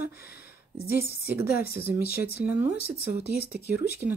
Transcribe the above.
Здесь всегда все замечательно носится. Вот есть такие ручки, на